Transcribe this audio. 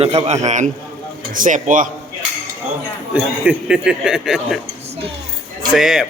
นะครับ อาหารแซ่บบ่ แซ่บ.